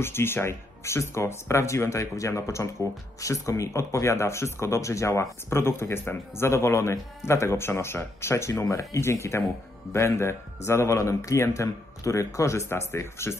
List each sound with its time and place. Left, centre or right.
0.0 s speech: left